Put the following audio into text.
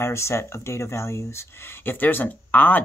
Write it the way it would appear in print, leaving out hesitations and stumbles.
Set of data values. If there's an odd